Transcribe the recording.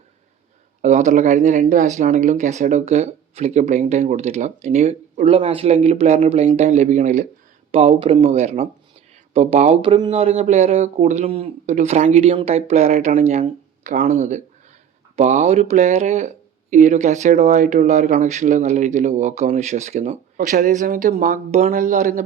അതുമാത്രമല്ല, കഴിഞ്ഞ രണ്ട് മാച്ചിലാണെങ്കിലും കസേഡോക്ക് Flick playing time കൊടുത്തിട്ടില്ല. ഇനി ഉള്ള മാച്ചിലെങ്കിലും പ്ലെയറിന് പ്ലേയിങ് ടൈം ലഭിക്കണമെങ്കിൽ പാവു പ്രിം വരണം. ഇപ്പോൾ പാവു പ്രിം എന്ന് പറയുന്ന പ്ലെയർ കൂടുതലും ഒരു Frenkie de Jong type പ്ലെയറായിട്ടാണ് ഞാൻ കാണുന്നത്. അപ്പോൾ ആ ഒരു പ്ലെയർ ഈ ഒരു കാസേഡോ ആയിട്ടുള്ള ഒരു കണക്ഷനിൽ നല്ല രീതിയിൽ വർക്ക് ആവുമെന്ന് വിശ്വസിക്കുന്നു. പക്ഷേ അതേസമയത്ത് മാർക്ക് ബേണൽ എന്ന് പറയുന്ന